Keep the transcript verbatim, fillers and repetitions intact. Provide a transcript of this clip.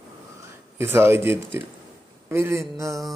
ഈ സാഹചര്യത്തിൽ ഇന്ന്.